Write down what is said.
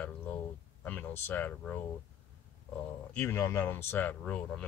Of the load. I mean, on the side of the road. Even though I'm not on the side of the road, I'm